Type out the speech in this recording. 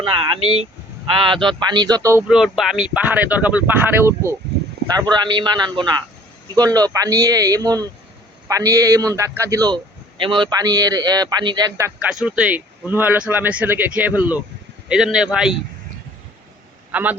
না, আমি পানি যত উপরে উঠবো, আমি পাহাড়ে দরকার পড়লে পাহাড়ে উঠবো, তারপর আমি ইমান আনবো না। কি করলো? পানিয়ে এমন ধাক্কা দিল, এমন পানির এক ধাক্কা শুরুতে নূহ আলাইহিস সালামের ছেলেকে খেয়ে ফেললো। এই জন্যে ভাই আমাদের।